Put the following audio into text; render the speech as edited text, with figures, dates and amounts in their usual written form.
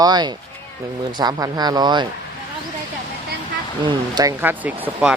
13,500 แต่ว่าผู้ใดจะไปแต่งคัด แต่งคลาสสิกสปอร์ต